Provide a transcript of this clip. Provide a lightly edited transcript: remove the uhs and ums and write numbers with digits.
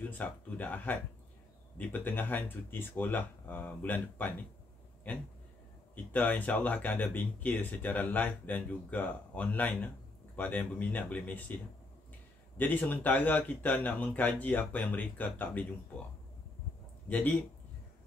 Jun, Sabtu dan Ahad di pertengahan cuti sekolah bulan depan ni kan. Kita insya-Allah akan ada bengkel secara live dan juga online. Kepada yang berminat boleh mesej. Jadi sementara kita nak mengkaji apa yang mereka tak boleh jumpa. Jadi.